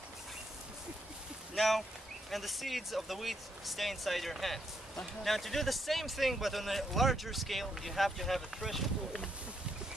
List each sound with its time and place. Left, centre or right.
1.5 s speech: centre